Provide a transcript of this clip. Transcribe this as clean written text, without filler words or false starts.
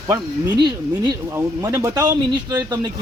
પણ મને બતાવો, મિનિસ્ટરે તમને.